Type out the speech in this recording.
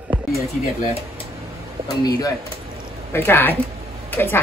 นี่ทีเด็ดเลย ต้องมีด้วย ไปฉาย